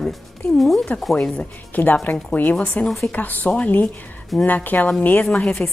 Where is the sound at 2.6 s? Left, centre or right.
Left.